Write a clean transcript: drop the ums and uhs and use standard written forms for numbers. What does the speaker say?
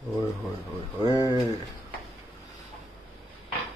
ओए होए होए होए।